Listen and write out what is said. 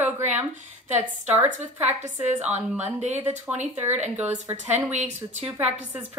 Program that starts with practices on Monday the 23rd and goes for 10 weeks with 2 practices per